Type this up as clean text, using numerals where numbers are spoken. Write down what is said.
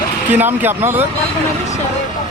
কি নাম কি আপনার? কল্পনা বিশ্বাস।